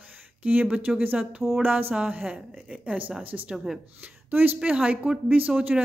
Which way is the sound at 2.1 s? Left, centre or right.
Right.